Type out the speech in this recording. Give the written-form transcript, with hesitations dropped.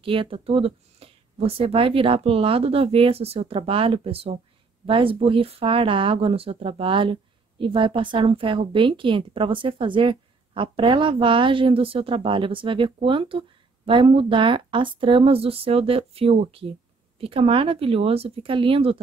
Etiqueta, tudo. Você vai virar pro lado do avesso o seu trabalho, pessoal, vai esborrifar a água no seu trabalho e vai passar um ferro bem quente para você fazer a pré-lavagem do seu trabalho. Você vai ver quanto vai mudar as tramas do seu fio aqui. Fica maravilhoso, fica lindo.